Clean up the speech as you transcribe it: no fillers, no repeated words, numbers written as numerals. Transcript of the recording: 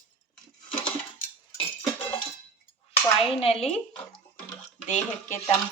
Finally ದೇಹಕ್ಕೆ.